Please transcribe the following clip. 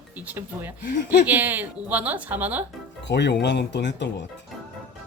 이게 뭐야? 이게 5만 원? 4만 원? 거의 5만 원 돈 했던 것 같아.